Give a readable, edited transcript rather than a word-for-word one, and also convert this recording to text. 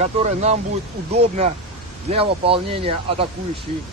Которая нам будет удобна для выполнения атакующей.